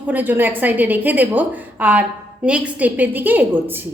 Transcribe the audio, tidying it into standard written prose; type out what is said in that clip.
কিছুক্ষণের জন্য এক সাইডে রেখে দেব আর নেক্সট স্টেপের দিকে এগোচ্ছি।